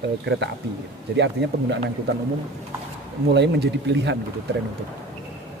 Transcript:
kereta api. Jadi artinya penggunaan angkutan umum mulai menjadi pilihan gitu tren untuk.